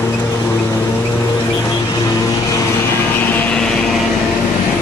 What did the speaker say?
(no speech)